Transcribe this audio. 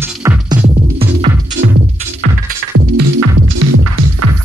(no speech)